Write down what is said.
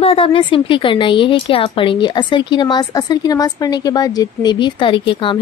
बाद आपने सिंपली करना ये है कि आप पढ़ेंगे असर की नमाज़। असर की नमाज़ पढ़ने के बाद जितने भी इफ्तारी के काम